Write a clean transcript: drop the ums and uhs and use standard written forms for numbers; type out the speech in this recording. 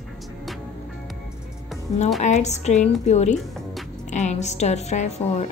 Now add strained puree and stir fry for